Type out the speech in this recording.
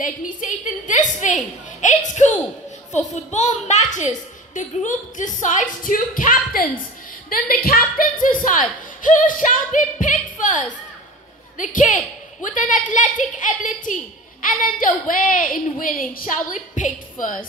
Let me say it in this way. In school, for football matches, the group decides two captains. Then the captains decide who shall be picked first. The kid with an athletic ability and away in winning shall be picked first.